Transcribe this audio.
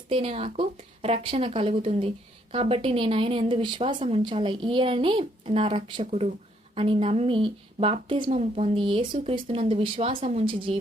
నాకు రక్షణ కలుగుతుంది. కాబట్టి నేను ఆయన యందు విశ్వాసం ఉంచాలి, ఈయననే నా రక్షకుడు అని నమ్మి బాప్తిస్మం పొంది యేసుక్రీస్తునందు విశ్వాసం ఉంచి.